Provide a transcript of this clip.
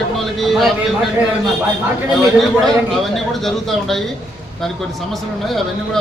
వాళ్ళకి అవన్నీ కూడా జరుగుతూ ఉన్నాయి. దానికి కొన్ని సమస్యలు ఉన్నాయి, అవన్నీ కూడా.